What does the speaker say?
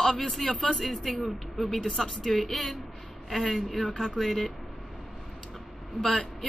Obviously, your first instinct would be to substitute it in and calculate it. But